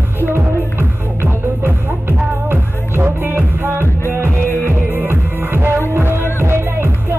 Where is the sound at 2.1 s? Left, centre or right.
Right.